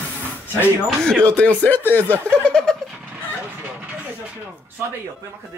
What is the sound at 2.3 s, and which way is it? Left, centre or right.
Snicker, centre.